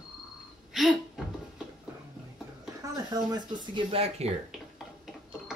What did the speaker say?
Oh my god. How the hell am I supposed to get back here?